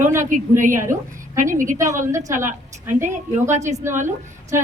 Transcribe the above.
కరోనాకి గురయ్యారు. కానీ మిగతా వాళ్ళందరూ చాలా, అంటే యోగా చేసిన వాళ్ళు.